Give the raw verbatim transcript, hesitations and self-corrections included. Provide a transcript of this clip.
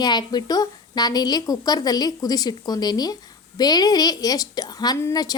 ಹಾಕಿಬಿಟ್ಟು ನಾನಿಲ್ಲಿ ಕುಕ್ಕರ್ದಲ್ಲಿ ಕುದಿಸಿಟ್ಕೊಂಡೇನಿ. ಬೇಳೆ ರೀ ಎಷ್ಟು ಅನ್ನ.